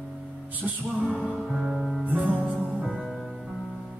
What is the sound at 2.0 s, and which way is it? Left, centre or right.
Music, right.